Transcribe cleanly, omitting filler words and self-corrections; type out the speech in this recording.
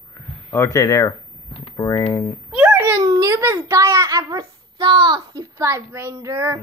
Okay, there. Brain. You're the noobest guy I ever saw, C5 Ranger.